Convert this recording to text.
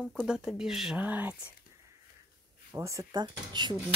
Куда-то бежать. У вас и так чудно.